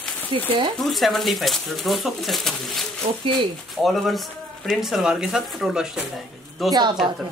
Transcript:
ठीक है। 275, 275। Okay. All over print salwar के साथ पटोला स्टाइल आएगा 275।